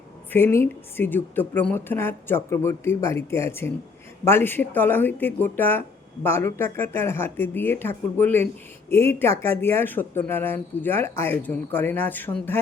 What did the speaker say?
ফেনীর শ্রীযুক্ত প্রমথনাথ চক্রবর্তীর বাড়িতে আছেন। বালিশের তলা হইতে গোটা 12 টাকা তার হাতে দিয়ে ঠাকুর বললেন, এই টাকা দিয়া সত্যনারায়ণ পূজার আয়োজন করেন আজ সন্ধ্যায়।